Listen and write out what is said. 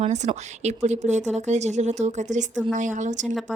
మనసును ఇప్పుడిప్పుడే తొలకరి జల్లులతో కదిలిస్తున్నాయి ఆలోచనల.